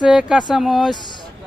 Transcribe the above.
কাঁচামরিচ।